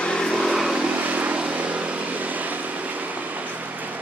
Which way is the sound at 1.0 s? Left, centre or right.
Right.